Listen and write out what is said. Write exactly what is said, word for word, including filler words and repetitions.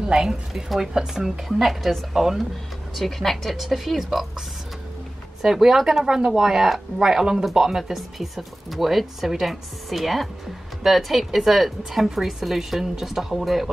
Length before we put some connectors on to connect it to the fuse box. So we are gonna run the wire right along the bottom of this piece of wood so we don't see it. The tape is a temporary solution just to hold it.